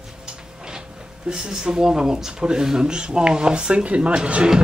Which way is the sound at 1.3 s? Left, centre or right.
Centre.